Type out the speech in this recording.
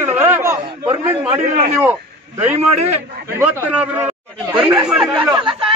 Permanent ಮಾಡಿಲ್ಲ ನೀವು. ದಯಮಾಡಿ ಇವತ್ತೇನಾದ್ರೂ ಪರ್ಮನೆಂಟ್ ಮಾಡಿಲ್ಲ.